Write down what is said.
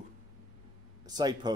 site post.